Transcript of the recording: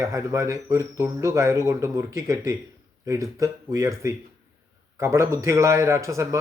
ഹനുമാനെ ഒരു തുണ്ടു കയറുകൊണ്ട് മുറുക്കിക്കെട്ടി എടുത്ത് ഉയർത്തി. കപടബുദ്ധികളായ രാക്ഷസന്മാർ.